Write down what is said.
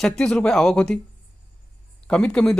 36 रुपये आवक होती. कमीत कमी.